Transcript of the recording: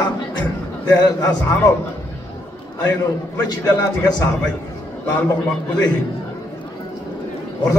Dee Laascaanood aynu majida laanta ka saarnay maalmo gudahii. Horta.